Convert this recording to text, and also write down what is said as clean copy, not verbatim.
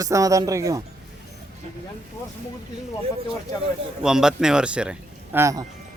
ಅದನ್ರಿ ಈಗ? 8 ವರ್ಷ ಮುಗಿದ 9ನೇ ವರ್ಷ ಚಾಲು ಆಯ್ತು. 9ನೇ ವರ್ಷ ರೀ. ಹಾಂ.